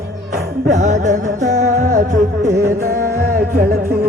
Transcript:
ಬ್ಯಾಡಂತ ಬಿಟ್ಟೇನ ಗೆಳತಿ.